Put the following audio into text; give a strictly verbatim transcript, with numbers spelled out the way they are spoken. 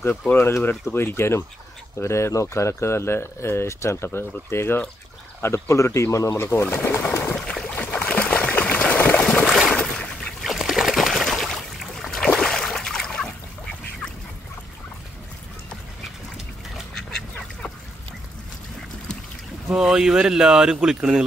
എപ്പോഴാണെങ്കിലും ഇവരുടെ അടുത്ത് പോയിരിക്കാനും ഇവരെ നോക്കാനൊക്കെ നല്ല ഇഷ്ടമാണ് കേട്ടോ. അപ്പോൾ പ്രത്യേക അടുപ്പുള്ളൊരു ടീമാണ് നമ്മുടെ കോണ്ടക്ക്. ഇപ്പോൾ ഇവരെല്ലാവരും കുളിക്കണ നിങ്ങൾ.